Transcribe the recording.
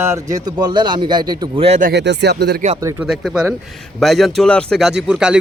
আর যেহেতু বললেন, আমি গাড়িটা একটু ঘুরে দেখাইতেছি আপনাদেরকে, আপনারা একটু দেখতে পারেন। ভাইজান চলে আসছে গাজীপুর।